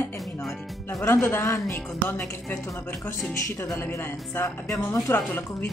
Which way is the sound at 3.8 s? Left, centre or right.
Left.